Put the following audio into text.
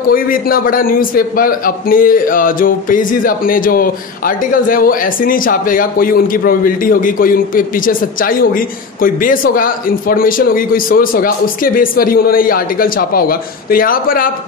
कोई भी इतना बड़ा न्यूज़पेपर अपने जो पेजेस, अपने जो आर्टिकल्स है वो ऐसे नहीं छापेगा। कोई उनकी प्रोबेबिलिटी होगी, कोई उनके पीछे सच्चाई होगी, कोई बेस होगा, इंफॉर्मेशन होगी, कोई सोर्स होगा, उसके बेस पर ही उन्होंने ये आर्टिकल छापा होगा। तो यहाँ पर आप